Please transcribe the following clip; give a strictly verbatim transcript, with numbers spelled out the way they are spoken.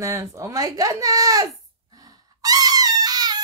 Oh my goodness. Ah!